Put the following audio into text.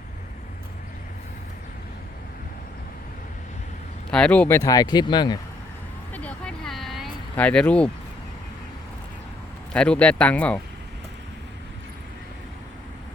ถ่ายรูปไม่ถ่ายคลิปมั่งอะ ก็เดี๋ยวค่อยถ่าย ถ่ายแต่รูป ถ่ายรูปได้ตังค์เปล่า?